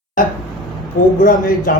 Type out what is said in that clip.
এক প্রোগ্রামে।